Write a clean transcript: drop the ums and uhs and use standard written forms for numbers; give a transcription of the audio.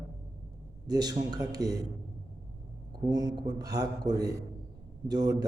যে সংখ্যাকে গুণ ভাগ করে জোড়।